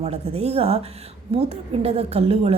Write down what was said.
ಮಾಡುತ್ತದೆ. ಈಗ ಮೂತ್ರಪಿಂಡದ ಕಲ್ಲುಗಳ.